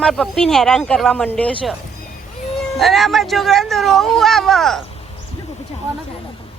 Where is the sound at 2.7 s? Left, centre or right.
Centre.